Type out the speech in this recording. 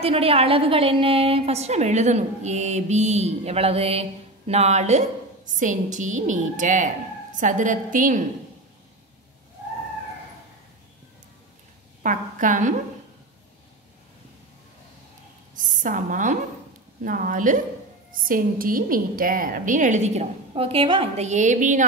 இதனுடைய அளவுகள் என்ன? ஃபர்ஸ்ட் நம்ம எழுதணும். ஏபி எவ்வளவு? 4 சென்டிமீட்டர். சதுரத்தின் பக்கம் சமம் 4 சென்டிமீட்டர் அப்படின்னு எழுதிக்கிறோம். ஓகேவா? இந்த ஏபி.